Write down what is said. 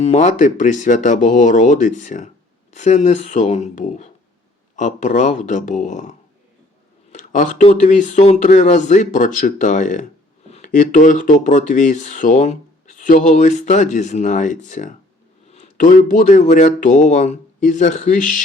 Мати Пресвята Богородиця, це не сон був, а правда була. А хто твій сон три рази прочитає, і той, хто про твій сон з цього листа дізнається, той буде врятован і захищений.